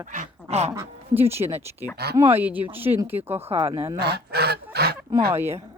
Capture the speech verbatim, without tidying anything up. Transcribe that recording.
O, dziewczyneczki. Moje dziewczynki kochane, no. Moje.